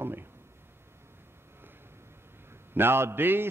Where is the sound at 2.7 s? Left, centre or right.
Right.